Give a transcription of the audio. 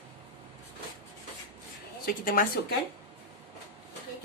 So kita masukkan.